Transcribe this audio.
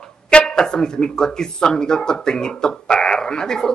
¿Qué pasa, mis amigos? Aquí su amigo Costeñito Parma.